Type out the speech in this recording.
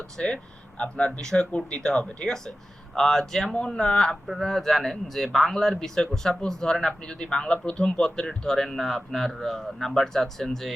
হচ্ছে আপনার বিষয় কোড দিতে হবে, ঠিক আছে? যেমন আপনারা জানেন যে বাংলার বিষয় কোড, সাপোজ ধরেন আপনি যদি বাংলা প্রথম পত্রের ধরেন আপনার নাম্বার চাচ্ছেন যে